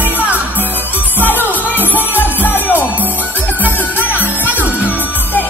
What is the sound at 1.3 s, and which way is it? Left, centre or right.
Music, right.